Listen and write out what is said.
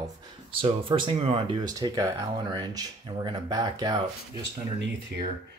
So first thing we want to do is take an Allen wrench and we're going to back out just underneath here.